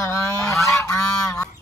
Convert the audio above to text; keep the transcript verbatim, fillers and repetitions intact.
(no speech)